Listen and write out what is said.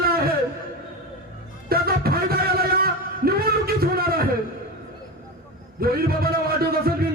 आहे, त्याचा फायदा याला या निवडणुकीत होणार आहे. भोईर बाबाला वाटत असेल मी.